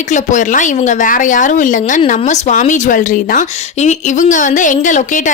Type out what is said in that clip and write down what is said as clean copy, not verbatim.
போயிடலாம். இவங்க வேற யாரும் இல்லைங்க, நம்ம சுவாமி ஜுவல்லரி தான். இவங்க வந்து எங்கே லொக்கேட்.